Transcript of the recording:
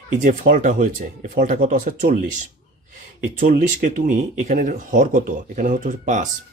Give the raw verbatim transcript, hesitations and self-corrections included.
এই যে ফলটা হয়েছে, এই ফলটা কত আছে? চল্লিশ। এই চল্লিশকে তুমি এখানে হর কত? এখানে হচ্ছে পাঁচ।